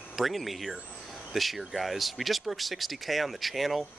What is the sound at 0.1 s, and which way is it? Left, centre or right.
Speech, centre.